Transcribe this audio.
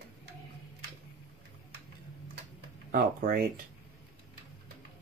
Oh, great.